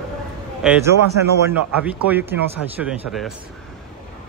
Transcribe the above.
常磐線上りの我孫子行きの最終電車です。